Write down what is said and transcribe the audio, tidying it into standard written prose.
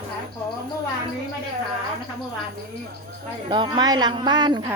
ขายของเมื่อวานนี้ไม่ได้ขายนะคะ เมื่อวานนี้ไป ดอกไม้หลังบ้านค่ะ